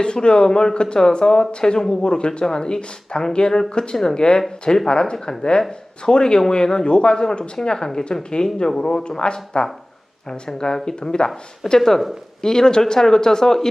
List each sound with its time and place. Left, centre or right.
0.0 s speech: left
11.8 s speech: centre
12.4 s speech: left